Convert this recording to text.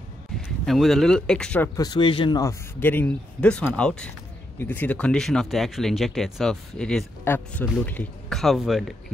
And with a little extra persuasion of getting this one out, you can see the condition of the actual injector itself. It is absolutely covered in